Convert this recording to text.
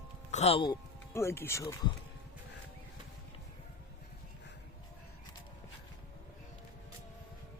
খাবো নাকি সব।